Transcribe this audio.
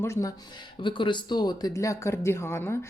Можна використовувати для кардігана.